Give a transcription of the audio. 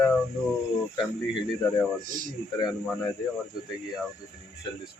ಒಂದು ಫ್ಯಾಮಿಲಿ ಹೇಳಿದ್ದಾರೆ ಅವರದ್ದು, ಈ ಥರ ಅನುಮಾನ ಇದೆ, ಅವರ ಜೊತೆಗೆ ಯಾವುದು ಫಿನಾನ್ಷಿಯಲ್.